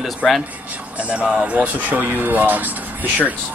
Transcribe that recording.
This brand, and then we'll also show you the shirts.